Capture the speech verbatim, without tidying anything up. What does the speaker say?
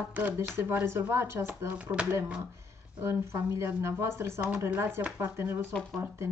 Deci se va rezolva această problemă în familia dumneavoastră sau în relația cu partenerul sau partenerul.